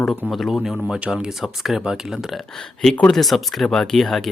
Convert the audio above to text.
ನೋಡೋಕೆ ಮೊದಲು ನೀವು ನಮ್ಮ ಚಾನಲ್ಗೆ ಸಬ್ಸ್ಕ್ರೈಬ್ ಆಗಿಲ್ಲ ಅಂದ್ರೆ ಈ ಕೂಡಲೇ ಸಬ್ಸ್ಕ್ರೈಬ್ ಆಗಿ, ಹಾಗೆ.